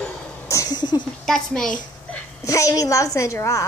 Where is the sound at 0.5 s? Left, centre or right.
Left.